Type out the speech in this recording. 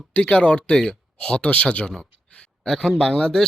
সত্যিকার অর্থে হতাশাজনক। এখন বাংলাদেশ।